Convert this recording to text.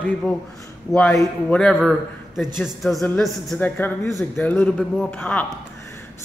People, white, whatever, that just doesn't listen to that kind of music. They're a little bit more pop.